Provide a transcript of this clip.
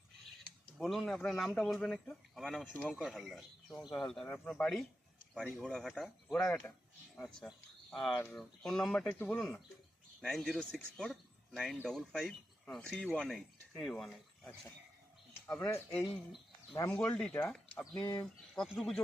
বলুন, আপনার নামটা বলবেন একটু। আমার নাম শুভঙ্কর হালদার। শুভঙ্কর হালদার। আপনার বাড়ি? বাড়ি ঘোড়াঘাটা। ঘোড়াঘাটা। আচ্ছা, আর ফোন নাম্বারটা একটু বলুন না। 9064955318। 318। আচ্ছা, আপনার এই ভ্যামগোল্ডিটা আপনি কতটুকু?